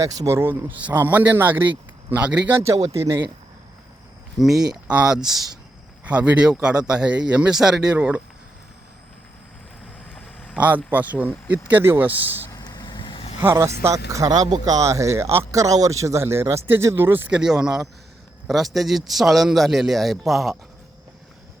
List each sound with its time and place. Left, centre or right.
0.3 s speech: right
0.8 s speech: right
2.6 s speech: right
4.4 s a man's voice: centre
6.1 s a man's voice: centre
10.8 s speech: centre
12.5 s vehicle: left
13.4 s speech: right
15.6 s speech: right
17.3 s a man's voice: centre